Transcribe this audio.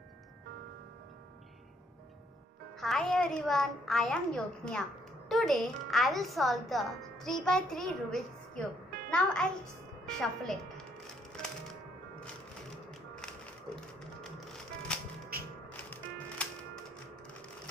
Hi everyone, I am Yognya. Today I will solve the 3x3 Rubik's Cube. Now I'll shuffle it.